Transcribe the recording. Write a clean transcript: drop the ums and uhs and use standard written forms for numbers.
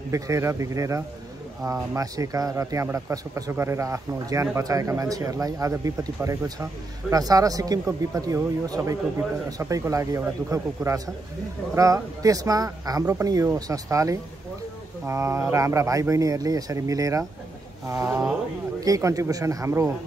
बिग्रेर बिग्रेर मासिएका र त्यहाँबाट कसो कसो गरेर आफ्नो ज्यान बचाएका मान्छेहरूलाई आज विपत्ति परेको छ र सारा सिक्किमको विपत्ति हो यो, सबैको लागि एउटा दुःखको कुरा छ। र त्यसमा हाम्रो पनि यो संस्थाले र हाम्रा भाइ बहिनीहरूले यसरी मिलेर केही कन्ट्रिब्युसन हाम्रो।